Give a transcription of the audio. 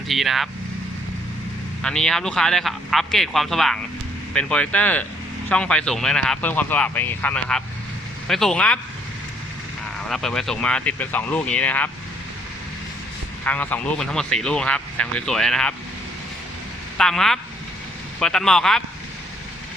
ทีนะครับ อันนี้ครับลูกค้าได้อัปเกรดความสว่างเป็นโปรเจคเตอร์ช่องไฟสูงเลยนะครับ เพิ่มความสว่างไปอีกขั้นนะครับ ไฟสูงครับ เวลาเปิดไฟสูงมาติดเป็น2ลูกอย่างนี้นะครับ ข้างละ2ลูกเป็นทั้งหมด4ลูกครับแสงสวยๆนะครับ ต่ำครับ เปิดตัดหมอกครับ